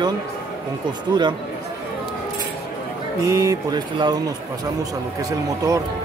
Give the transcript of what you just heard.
Con costura. Y por este lado nos pasamos a lo que es el motor.